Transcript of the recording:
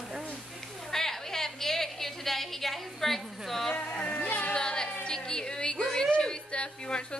Alright, we have Garrett here today. He got his braces off. This is all that sticky, ooey, gooey, chewy stuff you weren't supposed